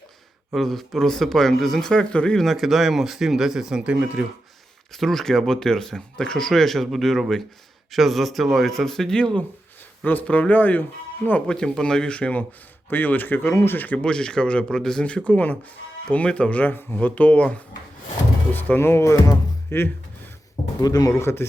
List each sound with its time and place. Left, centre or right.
0.5 s speech: centre
2.4 s speech: centre; by 4.3 s right
4.9 s speech: centre
10.0 s speech: left
12.9 s speech: left
14.0 s speech: centre
18.8 s speech: left
19.7 s a man's voice: left
20.8 s speech: left
21.1 s a man's voice: left